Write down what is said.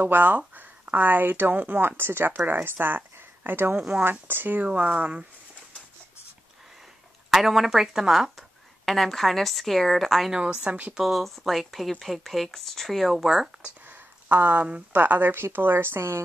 Well. I don't want to jeopardize that. I don't want to break them up, and I'm kind of scared. I know some people like Piggy Pig Pig's trio worked, but other people are saying